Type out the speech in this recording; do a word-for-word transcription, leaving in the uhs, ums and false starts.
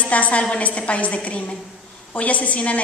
Está a salvo en este país de crimen. Hoy asesinan a